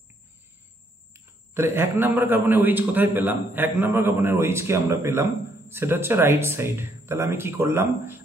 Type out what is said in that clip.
তাহলে 1 নম্বর কার্বনের ওইচ কোথায় পেলাম? 1 নম্বর কার্বনের ওইচকে আমরা পেলাম, সেটা হচ্ছে রাইট সাইড। তাহলে আমি কি করলাম?